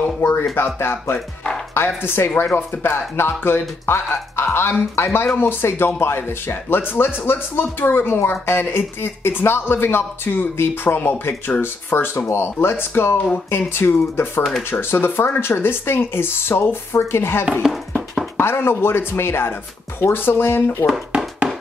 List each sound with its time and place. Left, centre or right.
0.2 s a man's voice: left
17.6 s a sound: centre
18.4 s a man's voice: left